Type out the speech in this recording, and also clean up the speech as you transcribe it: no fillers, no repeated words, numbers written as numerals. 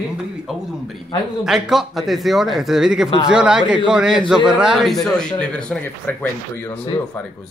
Un brivido, ho avuto un brivido. Hai avuto un Ecco, attenzione, vedi che funziona anche con Enzo Ferrari. Visto le persone che frequento io, non dovevo fare così.